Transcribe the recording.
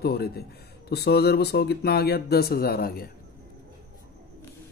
हो रहे थे। तो 100 ज़रब 100 कितना आ गया, 10,000 आ गया।